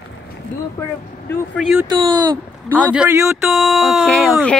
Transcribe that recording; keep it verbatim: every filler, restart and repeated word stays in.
Do it for the, do it for YouTube. Do I'll it do for YouTube. Okay, okay.